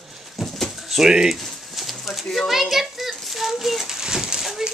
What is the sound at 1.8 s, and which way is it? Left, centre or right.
Bird, centre.